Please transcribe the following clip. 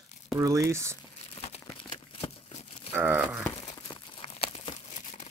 Release.